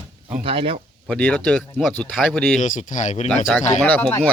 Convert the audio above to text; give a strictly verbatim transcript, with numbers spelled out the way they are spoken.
สุดท้ายแล้ว พอดีเราเจองวดสุดท้ายพอดี เจอสุดท้ายพอดี หลังจากถูกมาแล้วหกงวด